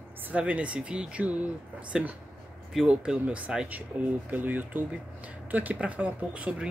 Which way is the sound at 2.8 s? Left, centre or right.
Centre.